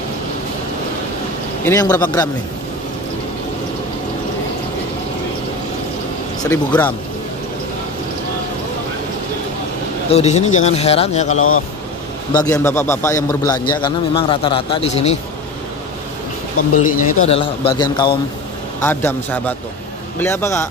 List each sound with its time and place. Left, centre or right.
1.6 s a man's voice: centre
6.5 s a man's voice: centre
10.0 s speech: centre
11.3 s speech: left
12.3 s a man's voice: centre
16.5 s speech: left
17.3 s a man's voice: centre